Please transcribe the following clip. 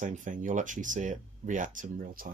Same thing, you'll actually see it react in real time.